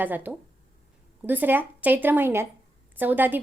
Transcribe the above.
जातो. दुसऱ्या चैत्र महिन्यात 14.